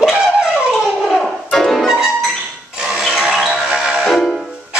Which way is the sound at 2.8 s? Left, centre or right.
Centre.